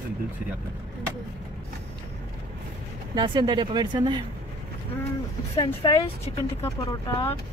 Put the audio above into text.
ഇത് ശരിയാക്കണം. ലാസ്റ്റ് എന്താടി അപ്പം മേടിച്ചെന്നെ? French fries, chicken tikka parotta.